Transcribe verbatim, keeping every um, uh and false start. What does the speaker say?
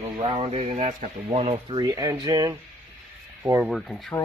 Rounded, and that's got the one oh three engine, forward control.